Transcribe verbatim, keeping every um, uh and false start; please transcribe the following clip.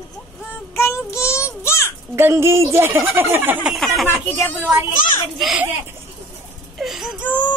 गंगी जय। गंगी जय। माँ की जय बुलवा रही है, गंजी की जय।